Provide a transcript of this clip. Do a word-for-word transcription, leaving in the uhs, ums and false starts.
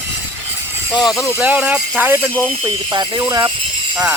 ก็สรุปแล้วนะครับ ใช้เป็นวง สี่สิบแปด นิ้วนะครับ อ่า